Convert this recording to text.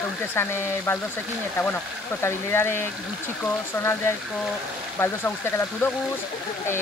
Geunkezan baldosekin eta, bueno, potabilidade gutxiko zonaldeko baldosa guztiak aldatu doguz.